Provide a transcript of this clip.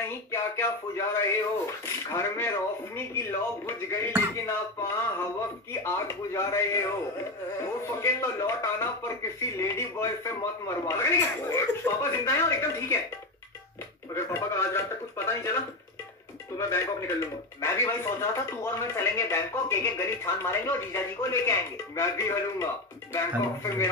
नहीं क्या क्या फुजा रहे हो। घर में रोशनी की लौ बुझ गई, लेकिन आप वहाँ हवस की आग बुझा रहे हो। हो सके तो लौट आना, पर किसी लेडी बॉय से मत मरवाना। पापा जिंदा है और एकदम ठीक है। अगर पापा का आज रात तक कुछ पता नहीं चला तो मैं बैंकॉक निकल लूंगा। मैं भी वही सोच रहा था, तू और मैं चलेंगे बैंकॉक, एक एक गली छान मारेंगे और जीजा जी को लेके आएंगे। मैं भी हलूंगा बैंकॉक से मेरा।